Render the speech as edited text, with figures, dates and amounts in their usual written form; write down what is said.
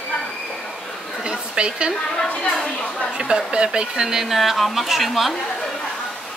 This is bacon. Should put a bit of bacon in our mushroom one.